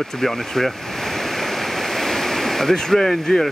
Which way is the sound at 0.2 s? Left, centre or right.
Centre.